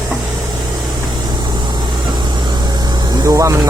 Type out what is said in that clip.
ผมดูว่ามัน